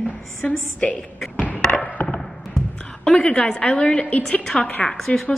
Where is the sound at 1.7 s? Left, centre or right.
Left.